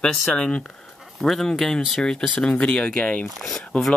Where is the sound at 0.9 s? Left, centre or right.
Centre.